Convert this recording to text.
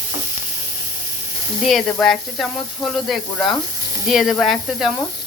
দিয়ে দেবো 1 চা চামচ হলুদের গুঁড়া, দিয়ে দেবো 1 চা চামচ।